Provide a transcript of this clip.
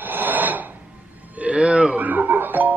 Ew.